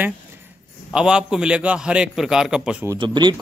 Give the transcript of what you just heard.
अब आपको मिलेगा हर एक प्रकार का पशु जो ब्रीड।